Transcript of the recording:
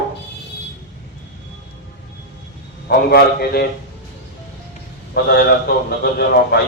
Home guard cadet, પધારેલા સૌ નગરજનો, ભાઈ.